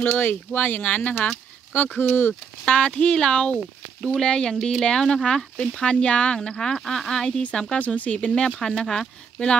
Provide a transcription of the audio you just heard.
เลยว่าอย่างนั้นนะคะ ก็คือตาที่เราดูแลอย่างดีแล้วนะคะ เป็นพันยางนะคะ RIT 3904 เป็นแม่พันธุ์นะคะ เวลา